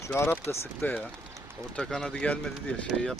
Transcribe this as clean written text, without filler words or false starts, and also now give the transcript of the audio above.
Şu Arap da sıktı ya. Orta kanadı gelmedi diye şey yap.